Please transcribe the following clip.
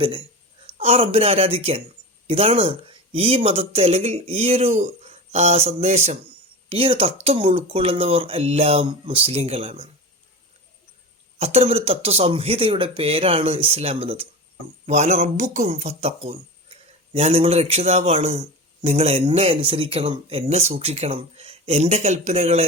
ആ റബ്ബിനെ ആരാധിക്കാൻ. ഇതാണ് ഈ മതത്തെ അല്ലെങ്കിൽ ഈ ഒരു സന്ദേശം, ഈ ഒരു തത്വം ഉൾക്കൊള്ളുന്നവർ എല്ലാം മുസ്ലിങ്ങളാണ്. അത്തരമൊരു തത്വസംഹിതയുടെ പേരാണ് ഇസ്ലാം എന്നത്. വാന റബ്ബുക്കും ഫത്തഖൂൻ, ഞാൻ നിങ്ങളുടെ രക്ഷിതാവാണ്, നിങ്ങൾ എന്നെ അനുസരിക്കണം, എന്നെ സൂക്ഷിക്കണം, എന്റെ കൽപ്പനകളെ.